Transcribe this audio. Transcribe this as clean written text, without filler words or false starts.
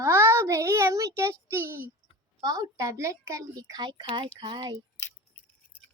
Oh, very yummy tasty. Wow, tablet ଖାଲି ଖାଇ ଖାଇ ଖାଇ।